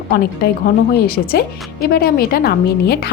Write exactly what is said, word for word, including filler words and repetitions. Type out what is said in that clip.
অনেকটাই ঘন হয়ে এসেছে। এবারে আমি এটা নামিয়ে নিয়ে।